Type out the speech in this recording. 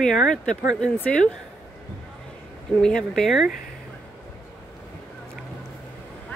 We are at the Portland Zoo, and we have a bear.